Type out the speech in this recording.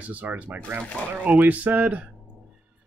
As hard as my grandfather always said.